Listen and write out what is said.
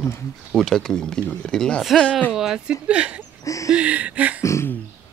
Hutaki uimbiwe, relax. Sawa.